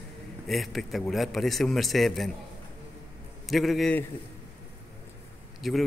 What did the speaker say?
Es espectacular, parece un Mercedes-Benz. Yo creo que.